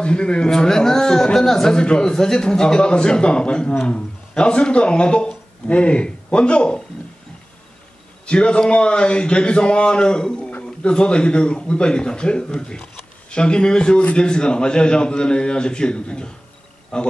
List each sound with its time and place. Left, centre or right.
0.0 s a man's voice: left
8.3 s speech: left